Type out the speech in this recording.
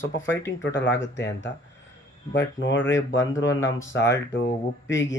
ಸ್ವಲ್ಪ fighting total ಆಗುತ್ತೆ ಅಂತ. ಬಟ್ ನೋಡ್ರಿ, ಬಂದರು ನಮ್ಮ ಸಾಲ್ಟು ಉಪ್ಪಿಗೆ.